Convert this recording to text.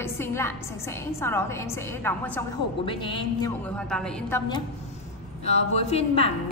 Vệ sinh lại sạch sẽ, sau đó thì em sẽ đóng vào trong cái hộp của bên nhà em, nhưng mọi người hoàn toàn là yên tâm nhé. Với phiên bản.